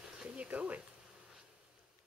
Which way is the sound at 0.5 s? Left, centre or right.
Right.